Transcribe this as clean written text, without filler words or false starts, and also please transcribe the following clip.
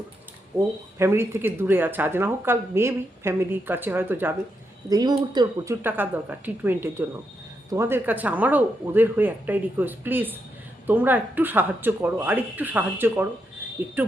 ও family থেকে দূরে আছে, আজ না হোক কাল মেবি ফ্যামিলির কাছে হয়তো যাবে, কিন্তু এই মুহূর্তে ওর প্রচুর টাকার দরকার ট্রিটমেন্টের জন্য। তোমাদের কাছে আমারও ওদের হয়ে একটাই রিকোয়েস্ট, প্লিজ তোমরা একটু সাহায্য করো, আর একটু সাহায্য করো, একটু।